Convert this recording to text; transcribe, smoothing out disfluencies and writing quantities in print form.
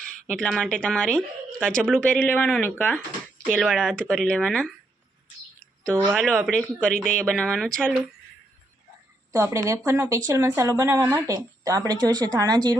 એટલા માટે તમારે કાં જબલું પહેરી લેવાનું ને કાં તેલવાળા હાથ કરી લેવાના. તો હાલો, આપણે કરી દઈએ બનાવવાનું ચાલુ. તો આપણે વેફરનો સ્પેશિયલ મસાલો બનાવવા માટે તો આપણે જોઈશે ધાણા જીરું.